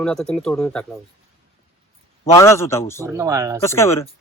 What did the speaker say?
म्हणून आता त्यांनी तोडून टाकला ऊस. वाळलाच होता ऊस. पूर्ण वाळला. कसं काय बरं?